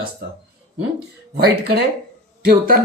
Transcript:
असतात. व्हाईटकडे ठेवताना.